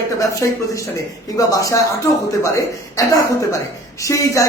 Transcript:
একটা ব্যবসায়িক প্রতিষ্ঠানে কিংবা বাসায় আটক হতে পারে, অ্যাটাক হতে পারে, সেই জায়গা।